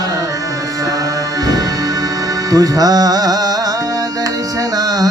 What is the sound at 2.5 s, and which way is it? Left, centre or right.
Music, right.